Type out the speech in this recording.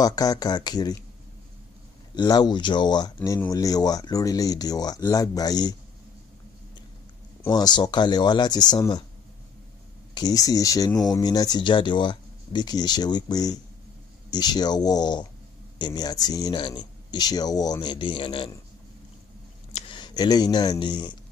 Wà káàkiri láwùjọ wa, nínú ilé wa, lórílẹ̀‐èdè wa, lágbàáyé. Wọ́n sọ̀kalẹ̀ wá láti sánmà, kì í sì ṣe inú omi náà ti jáde wá, bí kì í ṣe wípé iṣẹ́ ọwọ́ èmi àti yín náà ni, iṣẹ́ ọwọ́ ọmọ ẹ̀dẹ́ yẹn náà ni. Eléyìí náà ni.